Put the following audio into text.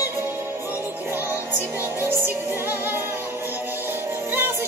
Он украл тебя навсегда.